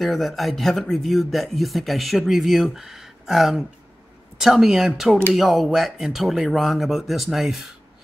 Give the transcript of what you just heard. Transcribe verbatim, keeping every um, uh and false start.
There that I haven't reviewed that you think I should review. Um, tell me I'm totally all wet and totally wrong about this knife.